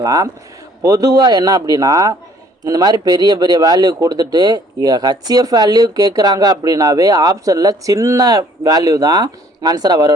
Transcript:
பொதுவாக என்ன அப்படின்னா, இந்த மாதிரி பெரிய பெரிய வேல்யூ கொடுத்துட்டு ஹெச்சிஎஃப் வேல்யூ கேட்குறாங்க அப்படின்னாவே ஆப்ஷனில் சின்ன வேல்யூ தான் ஆன்சராக வரும்.